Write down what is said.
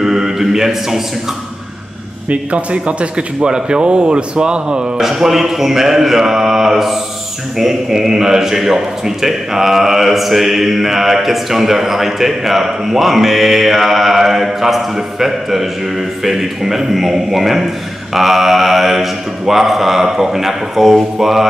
De miel sans sucre. Mais quand est-ce que tu bois l'apéro, le soir? Je bois l'hydromel souvent quand j'ai l'opportunité. C'est une question de rareté pour moi, mais grâce au fait, je fais l'hydromel moi-même. Je peux boire pour un apéro ou quoi.